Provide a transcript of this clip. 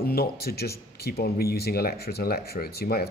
Not to just keep on reusing electrodes and electrodes. You might have